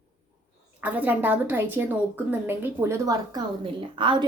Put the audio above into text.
അവരത് രണ്ടാമത് ട്രൈ ചെയ്യാൻ നോക്കുന്നുണ്ടെങ്കിൽ പോലും അത് വർക്കാവുന്നില്ല. ആ ഒരു.